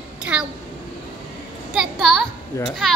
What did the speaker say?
Cow. Peppa. Yeah.